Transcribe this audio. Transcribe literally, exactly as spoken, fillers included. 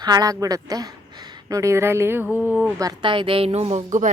ಹಾಳಾಗಿಬಿಡುತ್ತೆ. ನೋಡಿ, ಇದರಲ್ಲಿ ಹೂವು ಬರ್ತಾ ಇದೆ, ಇನ್ನೂ ಮೊಗ್ಗು.